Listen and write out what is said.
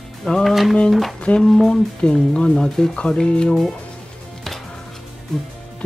ラーメン専門店がなぜカレーを売って